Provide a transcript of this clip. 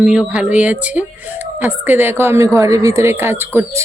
আমিও ভালোই আছি। আজকে দেখো আমি ঘরের ভিতরে কাজ করছি।